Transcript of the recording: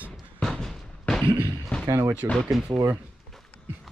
Kind of what you're looking for.